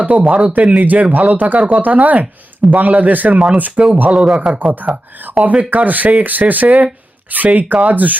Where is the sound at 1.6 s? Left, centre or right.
Right.